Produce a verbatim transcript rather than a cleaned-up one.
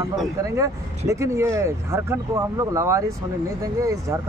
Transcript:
आंदोलन करेंगे, लेकिन ये झारखंड को हम लोग लावारिस होने नहीं देंगे। इस झारखंड।